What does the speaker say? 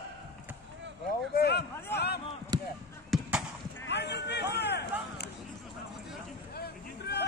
Браво, бе!